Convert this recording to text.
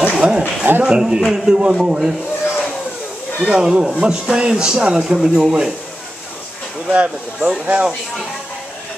We got to do one more here. We got a little Mustang Sally coming your way. We're live at the boathouse.